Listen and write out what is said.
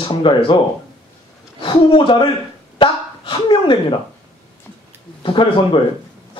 참가해서 후보자를 딱 한 명 냅니다. 북한의 선거에.